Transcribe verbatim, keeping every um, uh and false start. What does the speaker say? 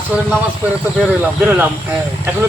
আসরের নামাজ পড়ে তো বের হইলাম। বেরোলাম। হ্যাঁ। এখন।